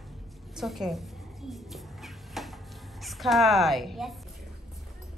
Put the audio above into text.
It's okay. Sky. Yes.